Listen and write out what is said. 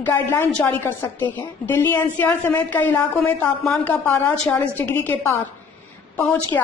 Guideline जारी कर सकते हैं। दिल्ली एनसीआर समेत कई इलाकों में तापमान का पारा 46 डिग्री के पार पहुंच गया।